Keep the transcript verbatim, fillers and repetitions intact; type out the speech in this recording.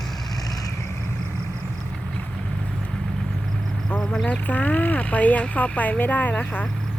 ออกมาแล้วจ้า ตอนนี้ยังเข้าไปไม่ได้นะคะ